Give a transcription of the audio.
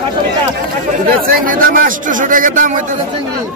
এটা চিংড়ি দাম 800 টাকা দাম হইতেছে চিংড়ি।